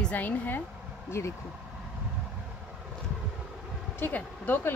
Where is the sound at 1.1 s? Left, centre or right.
Left.